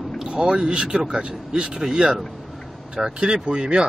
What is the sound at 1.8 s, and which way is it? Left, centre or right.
Speech, centre.